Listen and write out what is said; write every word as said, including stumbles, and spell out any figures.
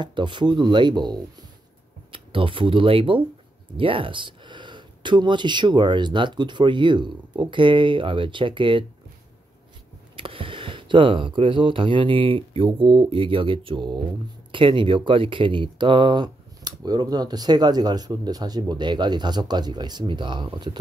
The food label. The food label? Yes. Too much sugar is not good for you. Okay, I will check it. 자, 그래서 당연히 요거 얘기하겠죠. 캔이 몇 가지 캔이 있다. 뭐 여러분들한테 세 가지 가르쳐줬는데 사실 뭐 네 가지, 다섯 가지가 있습니다. 어쨌든.